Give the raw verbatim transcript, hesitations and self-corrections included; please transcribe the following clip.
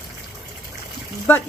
But